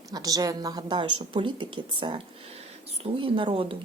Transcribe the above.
Адже нагадаю, що політики – це слуги народу.